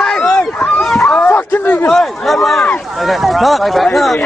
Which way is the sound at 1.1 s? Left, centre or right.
Left.